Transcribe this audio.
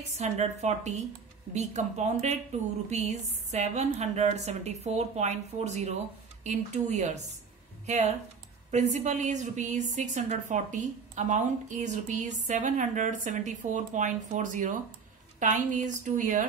640 be compounded to rupees 774.40 in 2 years. Here principal is rupees 640, amount is rupees 774.40, time is 2 years.